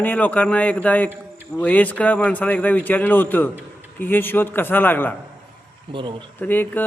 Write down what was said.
लोकांना एकदा एक वयस्कर माणसाला एकदा विचारलेलं होतं की हे शोध कसा लागला. बरोबर. तर एक.